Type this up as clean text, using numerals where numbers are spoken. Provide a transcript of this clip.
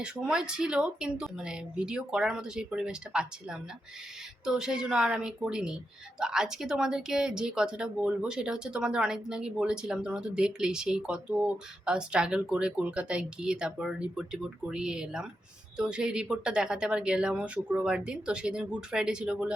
সময় ছিল কিন্তু মানে ভিডিও করার মতো সেই পরিবেশটা পাচ্ছিলাম না, তো সেই জন্য আর আমি করিনি। তো আজকে তোমাদেরকে যে কথাটা বলবো সেটা হচ্ছে, তোমাদের অনেকদিন আগে বলেছিলাম, তোমরা তো দেখলেই সেই কত স্ট্রাগল করে কলকাতায় গিয়ে তারপর রিপোর্ট টিপোর্ট করিয়ে এলাম। তো সেই রিপোর্টটা দেখাতে আবার গেলামও শুক্রবার দিন। তো সেদিন গুড ফ্রাইডে ছিল বলে।